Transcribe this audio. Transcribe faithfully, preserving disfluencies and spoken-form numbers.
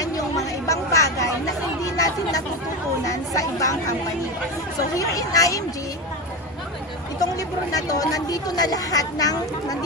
Yung mga ibang bagay na hindi natin natututunan sa ibang company. So here in I M G, itong libro na to, nandito na lahat ng, nandito